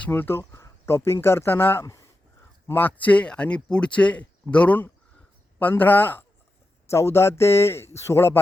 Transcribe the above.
मिळतो. टॉपिंग करताना मागचे आणि पुढचे धरून 15, 14 ते 16.